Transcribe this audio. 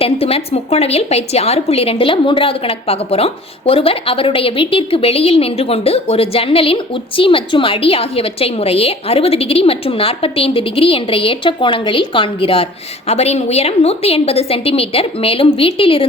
10th maths முக்கோணவியல் பயிற்சி 6.2 மூன்றாவது கணக்கு பார்க்க போகிறோம். ஒருவர் அவருடைய வீட்டிற்கு வெளியில் நின்று கொண்டு ஒரு ஜன்னலின் உச்சி மற்றும் அடி ஆகியவற்றை முறையே 60 டிகிரி மற்றும் 45 டிகிரி என்ற ஏற்ற கோணங்களில் காண்கிறார். அவரின் உயரம் 180 சென்டிமீட்டர். மேலும் வீட்டிலிருந்து